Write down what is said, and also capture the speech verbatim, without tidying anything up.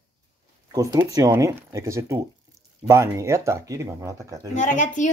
Costruzioni è che se tu bagni e attacchi rimangono attaccate, giusto? No, ragazzi, io